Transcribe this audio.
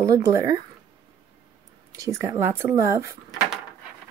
Full of glitter. She's got lots of love.